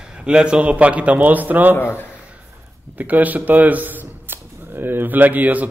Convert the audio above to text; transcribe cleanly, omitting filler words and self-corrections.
Lecą chłopaki tam ostro. Tak. Tylko jeszcze to jest w Legii jest o